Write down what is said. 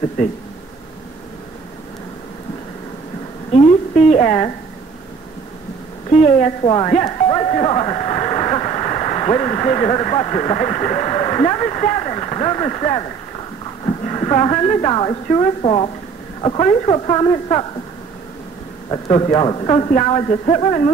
Ecstasy. ECSTASY. Yes, right you are. Waiting to see if you heard a buzzer, right? Number 7. Number 7. For $100, true or false, according to a prominent That's sociologist. Sociologist, Hitler and